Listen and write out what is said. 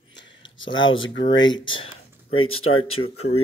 So that was a great, great start to a career.